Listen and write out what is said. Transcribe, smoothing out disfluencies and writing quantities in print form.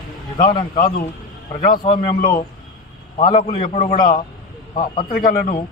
విధానం కాదు. ప్రజాస్వామ్యంలో పాలకులు ఎప్పుడు కూడా పత్రికలను.